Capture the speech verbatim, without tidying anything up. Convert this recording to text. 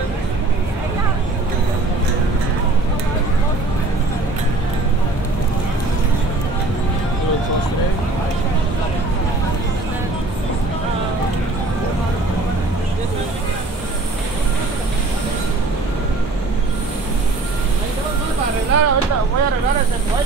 Voy a arreglar ese.